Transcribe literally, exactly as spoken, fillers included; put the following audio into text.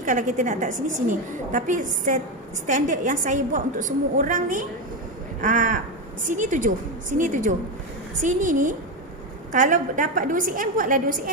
Kalau kita nak tak sini, sini. Tapi set, standard yang saya buat untuk semua orang ni, uh, sini tujuh, sini tujuh. Sini ni kalau dapat dua sentimeter, buatlah dua sentimeter.